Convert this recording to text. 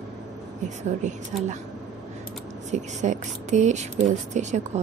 Eh, sorry, salah. Zigzag stitch, wheel stitch.